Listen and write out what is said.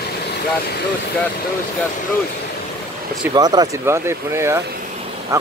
Gas terus, gas terus, gas terus. Bersih banget, rajin banget ya ibunya ya.